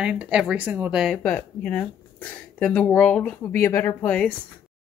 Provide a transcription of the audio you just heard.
Every single day, but you know, then the world would be a better place.